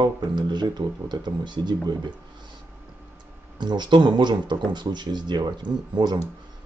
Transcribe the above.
Принадлежит вот этому CD Baby. Ну, что мы можем в таком случае сделать? Мы можем